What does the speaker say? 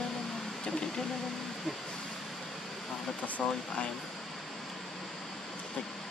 ចាំទៀតទៀតអរតសយផ្អែមតិច។